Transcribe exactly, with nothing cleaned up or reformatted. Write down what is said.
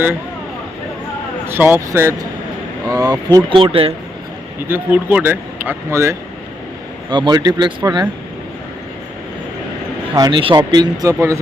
Shops आहेत, food court आहे इथे. फूड कोर्ट आहे आतमध्ये, मल्टिप्लेक्स पण आहे आणि शॉपिंगचं पण.